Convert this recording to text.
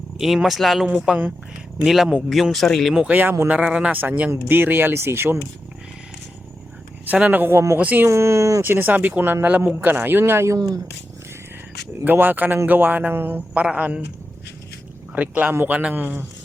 Eh, mas lalo mo pang nilamog yung sarili mo. Kaya mo nararanasan yung derealization. Sana nakukuha mo. Kasi yung sinasabi ko na nalamog ka na, yun nga yung gawa ka ng gawa ng paraan, reklamo ka ng